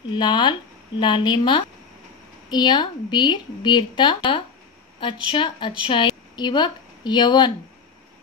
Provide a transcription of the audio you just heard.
लाल लालिमा, या वीर वीरता, अच्छा अच्छाई, युवक यौवन।